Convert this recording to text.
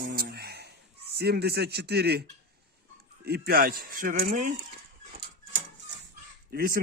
74,5 ширини.